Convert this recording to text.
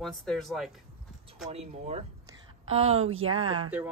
Once there's like 20 more. Oh, yeah. There